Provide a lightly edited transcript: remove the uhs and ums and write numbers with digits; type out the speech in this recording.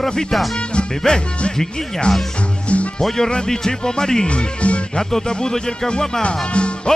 Rafita, Bebé, Chinguiñas, Pollo Randy, Chipo Mari, Gato Tabudo y el Caguama.